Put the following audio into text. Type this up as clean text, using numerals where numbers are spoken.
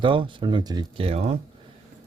더 설명드릴게요.